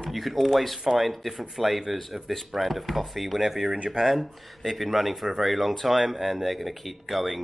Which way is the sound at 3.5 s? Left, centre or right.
Centre.